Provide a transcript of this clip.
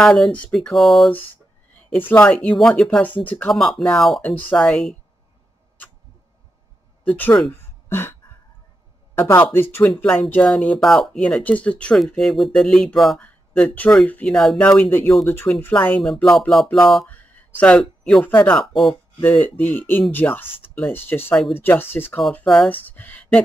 Balance, because it's like you want your person to come up now and say the truth about this twin flame journey, about, you know, just the truth here with the Libra, the truth, you know, knowing that you're the twin flame and blah, blah, blah. So you're fed up of the unjust, let's just say, with Justice card first. Next.